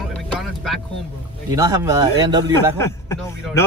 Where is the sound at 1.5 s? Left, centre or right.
Centre.